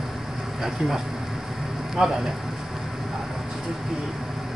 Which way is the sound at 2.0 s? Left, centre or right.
Right.